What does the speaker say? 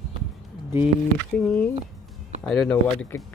The thingy, I don't know what.